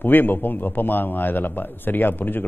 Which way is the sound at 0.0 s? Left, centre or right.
Left.